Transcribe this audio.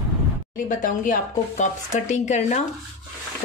बताऊंगी आपको cups cutting करना।